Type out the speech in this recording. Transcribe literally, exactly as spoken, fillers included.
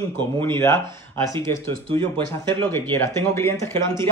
Comunidad, así que esto es tuyo, puedes hacer lo que quieras. Tengo clientes que lo han tirado.